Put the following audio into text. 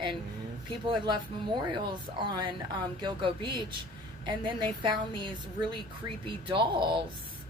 And people had left memorials on Gilgo Beach, and then they found these really creepy dolls.